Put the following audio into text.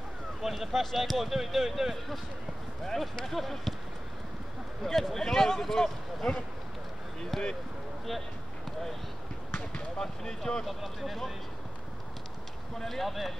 Go on, there's a press there. Go on, do it, do it, do it. Again, again, over the top. Easy. Yeah. Back to you, George. Go on, Elliot.